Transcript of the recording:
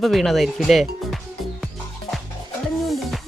വീണതായിരിക്കും അല്ലേ?